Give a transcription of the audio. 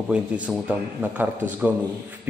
Obojętnie, co mu tam na kartę zgonu.